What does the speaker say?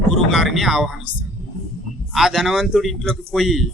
గురువుగారిని ఆహ్వానిస్తాడు. ఆ ధనవంతుడి ఇంట్లోకి పోయి.